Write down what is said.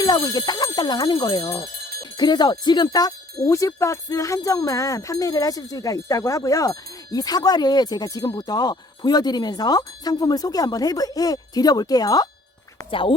하려고 이게 딸랑딸랑 하는 거예요. 그래서 지금 딱 50박스 한정만 판매를 하실 수가 있다고 하고요. 이 사과를 제가 지금부터 보여드리면서 상품을 소개 한번 해드려 볼게요. 자,